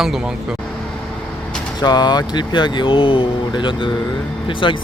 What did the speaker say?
도 많고요. 자, 길피하기. 오, 레전드. 필살기.